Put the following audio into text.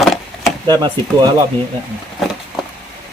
ได้มา10ตัวรอบนี้นะ